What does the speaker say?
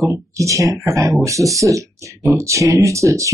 共1254人，有千余只。